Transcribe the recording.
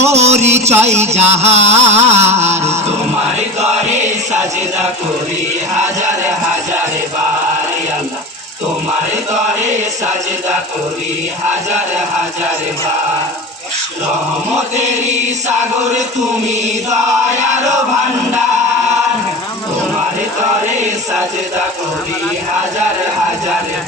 পরিচয় যাহার। তোমার তরে সাজদা করি হাজার হাজার বার আল্লাহ, তোমার তরে সাজদা করি হাজার হাজার বার। রহমতেরি সাগর তুমি দয়ার ভান্ডার, তোমার তরে সাজদা করি হাজার হাজার।